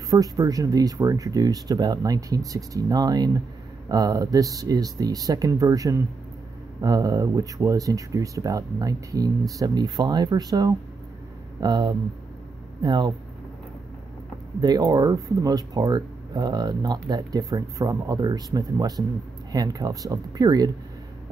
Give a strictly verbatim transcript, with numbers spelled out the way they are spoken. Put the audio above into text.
First version of these were introduced about nineteen sixty-nine. Uh, this is the second version, uh, which was introduced about nineteen seventy-five or so. Um, now, they are, for the most part, uh, not that different from other Smith and Wesson handcuffs of the period.